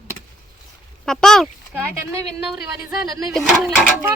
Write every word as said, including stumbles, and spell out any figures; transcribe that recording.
पप्पा. काय त्या नवीन नवरीवाली झालं, नवीन नवरीला.